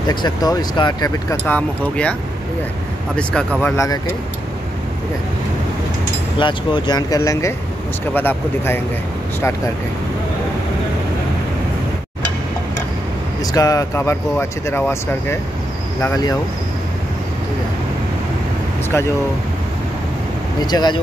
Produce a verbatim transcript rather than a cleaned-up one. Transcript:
देख सकते हो इसका टैबिट का काम हो गया, ठीक है। अब इसका कवर लगा के, ठीक है, क्लच को जॉइंट कर लेंगे, उसके बाद आपको दिखाएंगे स्टार्ट करके। इसका कवर को अच्छी तरह वॉश करके लगा लिया हूँ, ठीक है। इसका जो नीचे का जो।